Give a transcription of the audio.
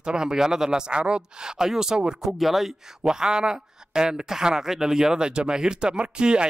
Bartamaha magaalada Laascaanood ayuu sawir ku galay, waxaana ka xanaaqay dhalinyarada jamaahiirta markii ay.